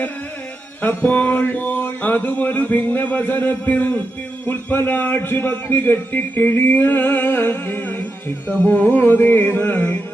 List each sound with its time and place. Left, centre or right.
0.8 s a man's voice: left